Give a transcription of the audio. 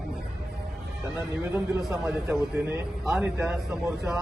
त्यांना निवेदन दिलं समाजाच्या वतीने आणि त्या समोरच्या.